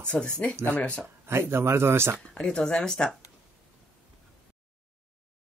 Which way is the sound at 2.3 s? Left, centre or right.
Centre.